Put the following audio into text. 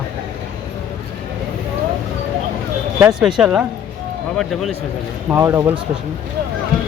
काय स्पेशल ना? बाबा डबल स्पेशल. मावा डबल स्पेशल.